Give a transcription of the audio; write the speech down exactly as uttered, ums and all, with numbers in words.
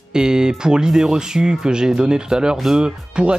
Et pour l'idée reçue que j'ai donnée tout à l'heure de pour être